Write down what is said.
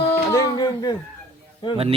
ดึง ดึง ดึง วัน